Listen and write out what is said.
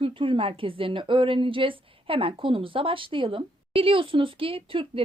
Kültür merkezlerini öğreneceğiz. Hemen konumuza başlayalım. Biliyorsunuz ki Türklerin